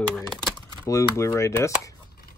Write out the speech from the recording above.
Blue Blu-ray disc.